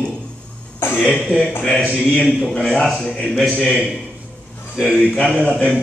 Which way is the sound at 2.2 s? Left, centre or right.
Right.